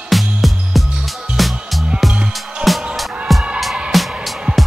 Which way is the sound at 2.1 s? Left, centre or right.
Right.